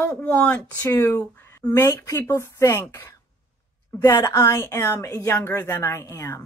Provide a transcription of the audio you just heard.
Want to make people think that I am younger than I am.